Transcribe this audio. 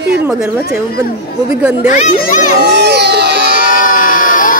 मगरमच्छ है वो भी गंदे।